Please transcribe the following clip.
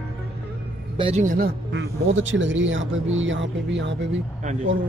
Badging है ना, बहुत अच्छी लग रही है, यहाँ पे भी, यहाँ पे भी, यहाँ पे भी। और।